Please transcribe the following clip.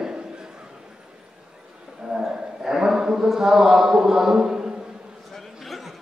हेमंत कुंडल साहब, आपको बुला लूं।